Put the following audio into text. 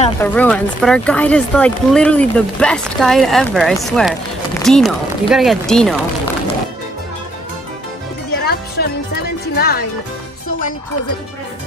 At the ruins, but our guide is like literally the best guide ever, I swear. Dino. You gotta get Dino. The eruption in 79, so when it was.